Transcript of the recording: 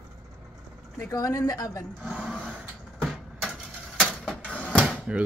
They're going in the oven. Here.